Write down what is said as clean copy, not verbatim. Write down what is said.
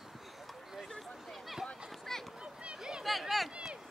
Ben.